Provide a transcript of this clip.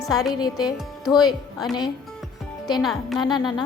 સારી રીતે ધોઈ અને તેના નાના નાના.